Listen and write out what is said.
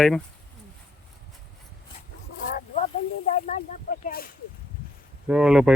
જો ઓલો ભાઈ.